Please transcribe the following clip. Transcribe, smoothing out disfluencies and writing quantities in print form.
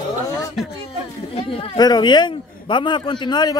Pero bien, vamos a continuar.